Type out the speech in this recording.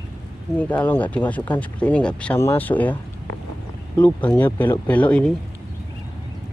Ini kalau nggak dimasukkan seperti ini nggak bisa masuk ya. Lubangnya belok-belok ini.